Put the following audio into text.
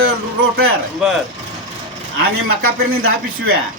Rotor आणि मका पेरणी 10 पिशव्या.